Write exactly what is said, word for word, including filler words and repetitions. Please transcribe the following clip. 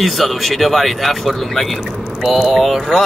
Izzadós idő, várj, itt elfordulunk megint balra.